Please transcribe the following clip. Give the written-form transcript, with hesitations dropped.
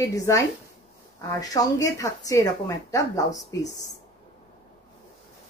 Design, আর সঙ্গে থাকছে এরকম একটা ব্লাউজ পিস।